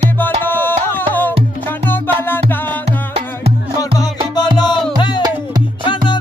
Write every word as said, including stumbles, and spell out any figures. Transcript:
بالا کنار بلندن، چارباغی بالا.